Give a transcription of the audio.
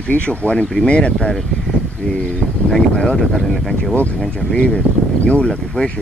Sacrificio, jugar en primera, estar un año para otro, estar en la cancha de Boca, en cancha de River, en Ñubla, que fuese.